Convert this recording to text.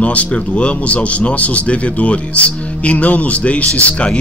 Nós perdoamos aos nossos devedores, e não nos deixes cair.